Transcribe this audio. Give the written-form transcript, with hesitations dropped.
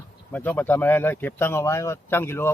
ไม่ต้องไปทำอะไรเลยเก็บตังค์เอาไว้ก็ชั่งกิโล